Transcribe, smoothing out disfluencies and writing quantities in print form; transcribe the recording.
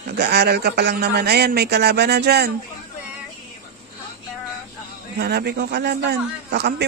Nag-aaral ka pa lang naman. Ayan, may kalaban na dyan. Hanapin ko kalaban. Kakampi.